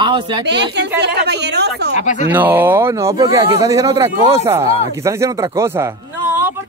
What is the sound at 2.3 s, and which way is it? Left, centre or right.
Speech, centre.